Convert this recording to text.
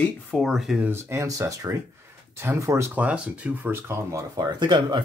8 for his ancestry, 10 for his class, and 2 for his con modifier. I think I